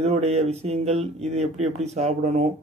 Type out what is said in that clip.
இதோடைய விஷயங்கள், இது எப்படி எப்படி சாப்பிடணும்.